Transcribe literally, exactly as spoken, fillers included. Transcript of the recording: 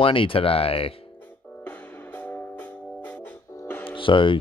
Twenty today. So.